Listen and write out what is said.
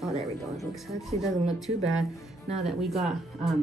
Oh, there we go. It looks actually doesn't look too bad now that we got